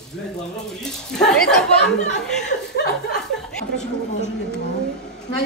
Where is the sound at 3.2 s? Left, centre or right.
Centre.